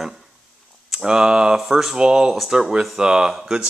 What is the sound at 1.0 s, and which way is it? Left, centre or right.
Speech, centre.